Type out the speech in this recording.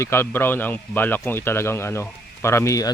Dekalb Brown ang balak kong italagang ano, paramian.